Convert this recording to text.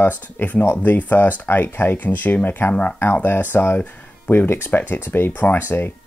If not the first 8K consumer camera out there, so we would expect it to be pricey.